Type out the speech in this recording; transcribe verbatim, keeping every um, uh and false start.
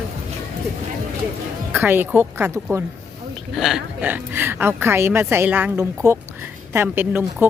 ไข่ครกค่ะทุกคน เอาไข่มาใส่รางนมครกทำเป็นนมครก。